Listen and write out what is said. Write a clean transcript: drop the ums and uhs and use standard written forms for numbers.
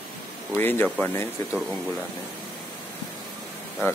Kuwi njabane fitur unggulane.